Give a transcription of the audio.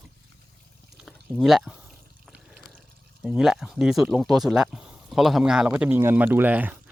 อย่างนี้แหละ อย่างนี้แหละ ดีสุดลงตัวสุดแล้ว เพราะเราทำงานเราก็จะมีเงินมาดูแล